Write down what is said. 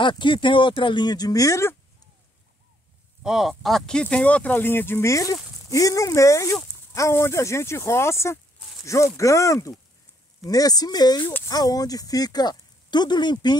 Aqui tem outra linha de milho. Ó, aqui tem outra linha de milho. E no meio, aonde a gente roça, jogando nesse meio, aonde fica tudo limpinho.